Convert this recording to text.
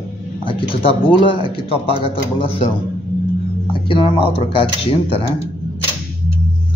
Aqui tu tabula, aqui tu apaga a tabulação. Aqui normal trocar a tinta, né?